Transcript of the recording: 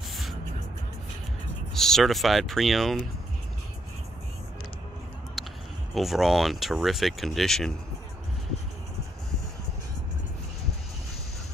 Certified pre-owned. Overall in terrific condition.